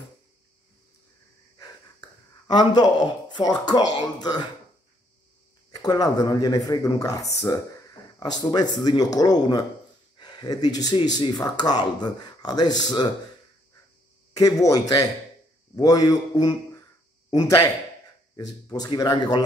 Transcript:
Andò, fa caldo. E quell'altro non gliene frega un cazzo. A sto pezzo di gnoccolone e dice: sì, sì, fa caldo. Adesso che vuoi te? Vuoi un tè? Che si può scrivere anche con